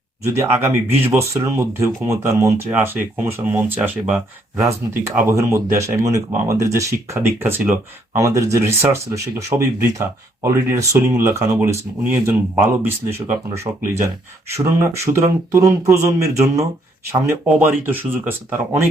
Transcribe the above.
যদি আগামী 20 বছরের মধ্যেও ক্ষমতার মঞ্চে আসে, ক্ষমতার মঞ্চে আসে বা রাজনৈতিক আবহের মধ্যে আসে, আমি মনে করবো আমাদের যে শিক্ষা দীক্ষা ছিল, আমাদের যে রিসার্চ ছিল, সেগুলো সবই বৃথা। অলরেডি সলিমুল্লাহ খানও বলেছেন, উনি একজন ভালো বিশ্লেষক, আপনারা সকলেই জানেন। সুতরাং তরুণ প্রজন্মের জন্য সামনে অবারিত সুযোগ আছে, তারা অনেক।